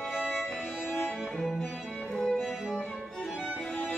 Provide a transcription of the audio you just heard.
(no speech)